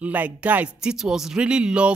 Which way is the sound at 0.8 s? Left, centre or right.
Centre.